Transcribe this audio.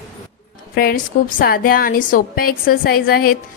Friends, खूप साध्या आणि सोप्या एक्सरसाइज आहेत.